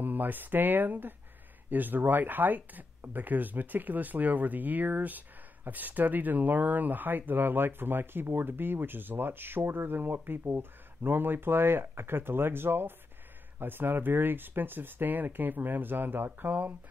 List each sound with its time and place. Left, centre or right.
0.0 s speech: right